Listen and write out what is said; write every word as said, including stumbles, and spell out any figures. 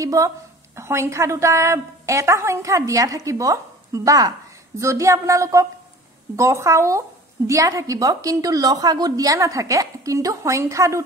সংখ্যা দুটাৰ এটা সংখ্যা দিয়া থাকিব, বা যদি আপোনালোকক গসাগু দিয়া থাকিব কিন্তু লসাগু দিয়া নাথাকে, কিন্তু সংখ্যা।